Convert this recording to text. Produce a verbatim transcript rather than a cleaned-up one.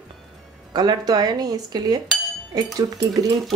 Colour तो आया नहीं, इसके लिए एक चुटकी ग्रीन।